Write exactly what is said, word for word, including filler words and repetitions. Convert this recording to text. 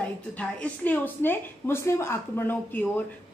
दायित्व था, इसलिए उसने मुस्लिम आक्रमणों की ओर।